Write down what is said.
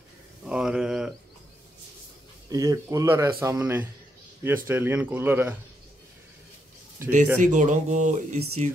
और ये कूलर है सामने, ये ऑस्ट्रेलियन कूलर है। देसी घोड़ों को इस चीज।